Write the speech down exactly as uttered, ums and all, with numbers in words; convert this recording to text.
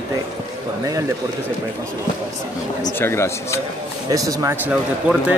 Por medio del deporte se puede construir paz. Muchas gracias. Esto es Max Lau Deportes.